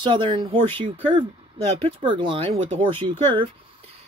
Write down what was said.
Southern Horseshoe Curve, Pittsburgh line with the Horseshoe Curve.